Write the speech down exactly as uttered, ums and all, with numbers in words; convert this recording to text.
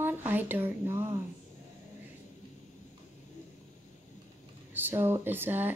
I don't know. So is that